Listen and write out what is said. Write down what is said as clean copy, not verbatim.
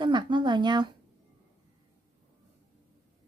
Cái mặt nó vào nhau.